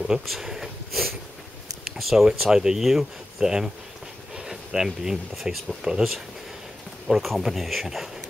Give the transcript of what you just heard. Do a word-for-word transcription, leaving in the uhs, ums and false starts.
Works. So it's either you, them, them being the Facebook brothers, or a combination.